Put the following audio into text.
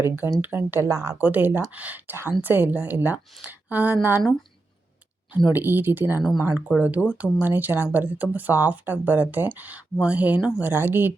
ಗಂಟು ಗಂಟೆಲ್ಲ ಆಗೋದೇ ಇಲ್ಲ, ಚಾನ್ಸೇ ಇಲ್ಲ ಇಲ್ಲ. ನಾನು ನೋಡಿ ಈ ರೀತಿ ನಾನು ಮಾಡ್ಕೊಳ್ಳೋದು ತುಂಬಾ ಚೆನ್ನಾಗಿ ಬರುತ್ತೆ, ತುಂಬ ಸಾಫ್ಟಾಗಿ ಬರುತ್ತೆ. ಏನು ರಾಗಿ.